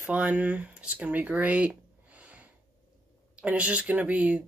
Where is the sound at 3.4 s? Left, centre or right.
Right.